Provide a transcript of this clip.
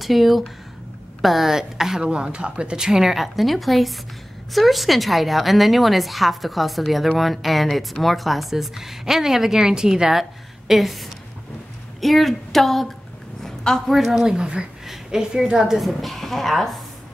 2, but I had a long talk with the trainer at the new place, so we're just gonna try it out. And the new one is half the cost of the other one, and it's more classes, and they have a guarantee that if your dog, awkward rolling over, if your dog doesn't pass,